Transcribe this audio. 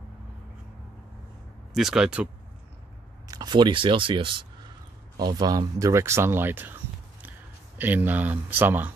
This guy took 40 Celsius of direct sunlight in summer.